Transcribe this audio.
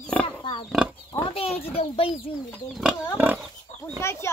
Safado. Ontem a gente deu um banhozinho dele de lama. Porque aqui, ó.